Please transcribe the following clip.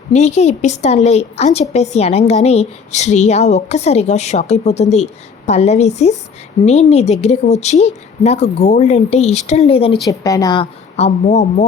నీకే ఇప్పిస్తానులే అని చెప్పేసి అనగానే శ్రియ ఒక్కసారిగా షాక్ అయిపోతుంది. పల్లవి సిస్, నేను నీ దగ్గరకు వచ్చి నాకు గోల్డ్ అంటే ఇష్టం లేదని చెప్పానా? అమ్మో అమ్మో.